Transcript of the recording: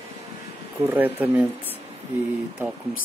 corretamente e tal como.